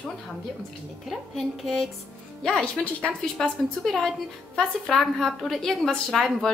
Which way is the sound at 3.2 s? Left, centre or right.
Centre.